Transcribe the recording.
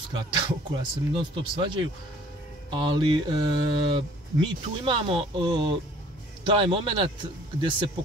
Tamo koja se non stop svađaju, ali mi tu imamo taj moment gdje se.